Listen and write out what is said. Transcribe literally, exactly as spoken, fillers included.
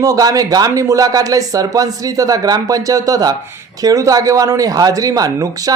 ગામે ગામની મુલાકાત લઈ સરપંચશ્રી તથા ગ્રામ પંચાયત તથા ખેડૂત આગેવાનોની હાજરીમાં નુકસાન.